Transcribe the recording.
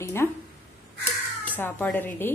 அப்படின்னா சாப்பாடு ரெடி.